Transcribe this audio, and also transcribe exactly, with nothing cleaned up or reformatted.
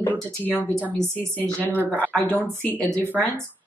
Glutathione, vitamin C since January, but I don't see a difference.